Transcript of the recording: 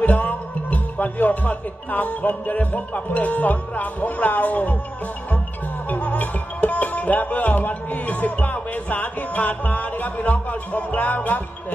พี่น้อง วันที่6ก็ติดตามชมจะได้พบกับพระเอกศรรามของเรา และเมื่อวันที่ 19 เมษายนที่ผ่านมานะครับพี่น้องก็ชมแล้วครับ